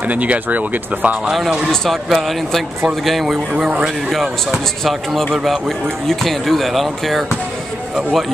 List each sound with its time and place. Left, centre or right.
0.1 s speech: right
1.2 s speech: centre
1.7 s speech: centre
4.8 s speech: centre